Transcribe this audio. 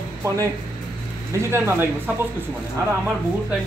মানে বেছি টাইম নালাগিব, ছাপ'জ কৈছোঁ মানে, আৰু আমাৰ বহুত টাইম।